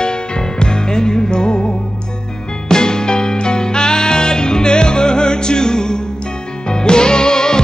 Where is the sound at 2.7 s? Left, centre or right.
Left.